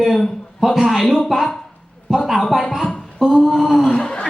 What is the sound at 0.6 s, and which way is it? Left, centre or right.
A woman's voice, centre.